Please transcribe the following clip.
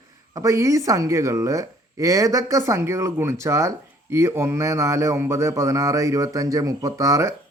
അപ്പോൾ ഈ സംഖ്യകളിൽ ഏതൊക്കെ സംഖ്യകൾ ഗുണിച്ചാൽ ഈ 1, 4, 9, 16, 25, 36.